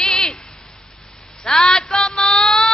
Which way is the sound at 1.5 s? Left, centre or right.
Centre.